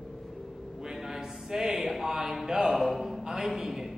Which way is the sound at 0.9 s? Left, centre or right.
Centre.